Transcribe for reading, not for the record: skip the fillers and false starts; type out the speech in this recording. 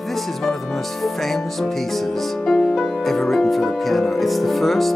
This is one of the most famous pieces ever written for the piano. It's the first